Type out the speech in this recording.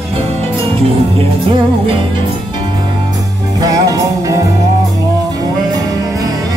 Together we travel a long, long way.